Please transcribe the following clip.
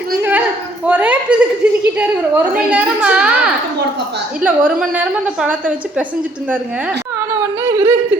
இங்க வேற ஒரே பிதுக்கு பிதுக்கிட்டாரு இவரு. ஒரு மணி நேரமா போடு பாப்பா. இல்ல, ஒரு மணி நேரமா அந்த பழத்தை வச்சு பிசைஞ்சிட்டு இருந்தாருங்க. ஆன உடனே இவரு.